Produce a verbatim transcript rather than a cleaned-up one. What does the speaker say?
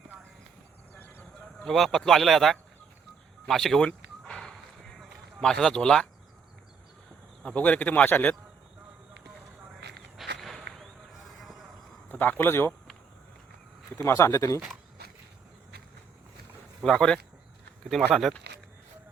बाबा पतलू आलेला आहे आता मासे घेऊन, माशाचा झोला. हा, बघूया किती मासे आणलेत. तर दाखवलंच येऊ किती मासं आणले त्यांनी. दाखव रे किती मासं आणलेत.